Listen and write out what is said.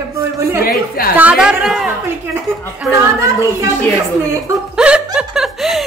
സാധാരണ വിളിക്കണേ. സ്നേഹം.